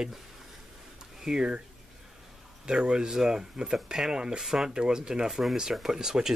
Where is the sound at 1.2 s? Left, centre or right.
Centre.